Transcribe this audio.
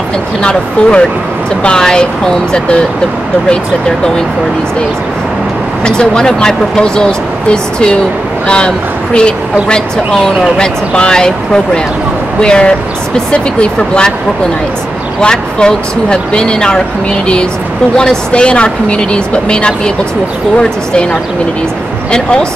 Often cannot afford to buy homes at the rates that they're going for these days. And so one of my proposals is to create a rent-to-own or a rent-to-buy program where specifically for Black Brooklynites, Black folks who have been in our communities, who want to stay in our communities but may not be able to afford to stay in our communities, and also